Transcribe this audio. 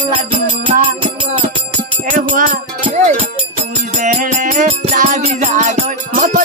Dua. E fua. Tui zeçé zabi zagói, moto